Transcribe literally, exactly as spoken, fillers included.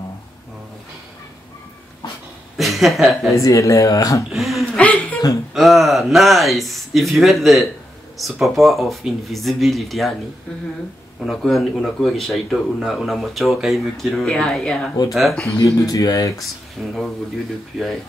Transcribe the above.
Siwezi elewa. Ah, nice. If you had the superpower of invisibility, yani Mhm. unakuwa unakuwa kishaito, una unamochoka hivi ukirudi. Yeah, yeah. Eh? What would you do to your ex? Mm, what would you do to your ex?